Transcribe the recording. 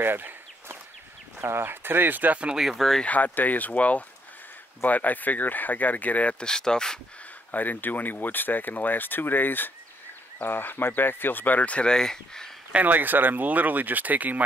Bad. Today is definitely a very hot day as well, but I figured I got to get at this stuff. I didn't do any woodstack in the last 2 days. My back feels better today. And like I said, I'm literally just taking my